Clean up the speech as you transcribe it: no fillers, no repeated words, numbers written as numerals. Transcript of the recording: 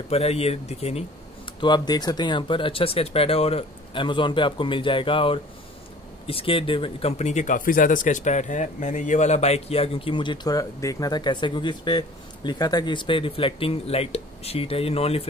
Paper है, ये दिखे नहीं। तो आप देख सकते हैं यहाँ पर अच्छा स्केच पैड है और अमेज़न पे आपको मिल जाएगा। और इसके कंपनी के काफ़ी ज़्यादा स्केच पैड हैं। मैंने ये वाला बाय किया क्योंकि मुझे थोड़ा देखना था कैसा, क्योंकि इस पर लिखा था कि इस पर reflecting light sheet है, ये नॉन।